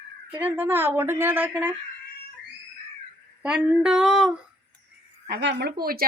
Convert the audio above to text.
പിന്നെ എന്താ നാവുകൊണ്ട് ഇങ്ങനെ ഇതാക്കണേ കണ്ടോ? അപ്പൊ നമ്മള് പൂച്ച.